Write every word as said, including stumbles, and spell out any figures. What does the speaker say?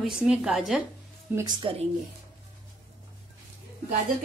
इसमें गाजर मिक्स करेंगे। गाजर।